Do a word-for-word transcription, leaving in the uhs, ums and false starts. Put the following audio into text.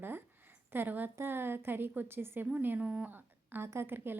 తర్వాత కర్రీకి వచ్చేసేమో నేను ఆకాకరకాయలు.